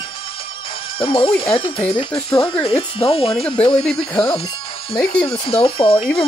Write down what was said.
The more we agitate it, the stronger its snow warning ability becomes, making the snowfall even